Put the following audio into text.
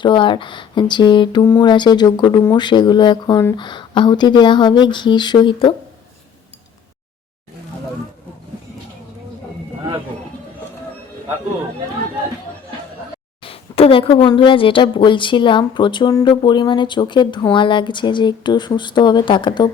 আর যে ডুমুর আছে, যোগ্য ডুমুর, সেগুলো এখন আহুতি দেওয়া হবে ঘির সহিত। তো দেখো বন্ধুরা, যেটা বলছিলাম, প্রচণ্ড পরিমাণে চোখে ধোঁয়া লাগছে যে একটু সুস্থভাবে তাকাতেও।